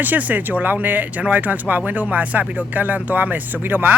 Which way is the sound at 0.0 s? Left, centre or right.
Right.